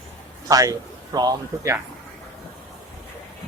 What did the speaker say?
ไทยพร้อมทุกอย่าง